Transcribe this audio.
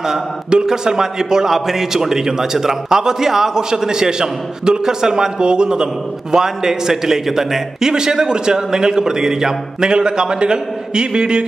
ദുൽഖർ സൽമാൻ ഇപ്പോൾ അഭിനയിച്ചുകൊണ്ടിരിക്കുന്ന ചിത്രം. അവധി ആഘോഷത്തിന് ശേഷം ദുൽഖർ സൽമാൻ പോകുന്നതും വാന്റെ സെറ്റിലേക്ക് തന്നെ. ഈ വിഷയത്തെക്കുറിച്ച് നിങ്ങൾക്ക് പ്രതികരിക്കാം. നിങ്ങളുടെ കമന്റുകൾ ഈ വീഡിയോയ്ക്ക്